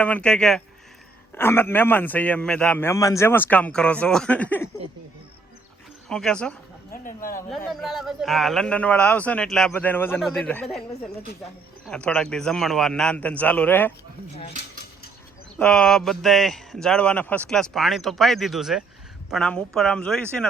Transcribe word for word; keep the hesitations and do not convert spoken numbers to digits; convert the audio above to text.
મને કહે કે અમે તો મહેમાન છે એમ. મેં તો આ મહેમાન જેમ જ કામ કરો છો. શું કહેશો? હા, લંડન વાળા આવશે ને એટલે આ બધાને વજન વધી જાય. બધાને વજન વધી જાય. આ થોડાક દી જમણવાર નાન તેન ચાલુ રહે. તો બધાય ઝાડવાને ફર્સ્ટ ક્લાસ પાણી તો પાઈ દીધું છે, પણ આમ ઉપર આમ જોઈ છે ને.